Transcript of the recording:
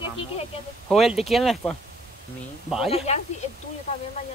Joel, ¿de quién es, pues? Vaya. El tuyo también, vaya.